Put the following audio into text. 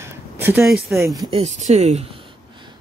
Today's thing is to